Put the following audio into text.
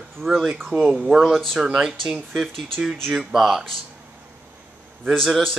Really cool Wurlitzer 1952 jukebox. Visit us